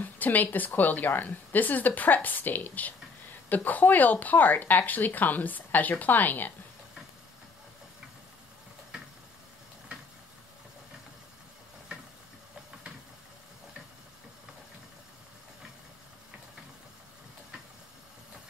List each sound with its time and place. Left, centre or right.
0.0 s speech: left